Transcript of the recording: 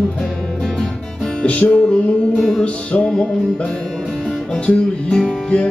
have is sure to lure someone back until you get.